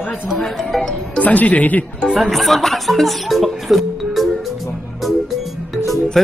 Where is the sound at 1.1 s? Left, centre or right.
Left.